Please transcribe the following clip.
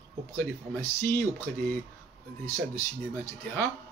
Auprès des pharmacies, auprès des salles de cinéma, etc.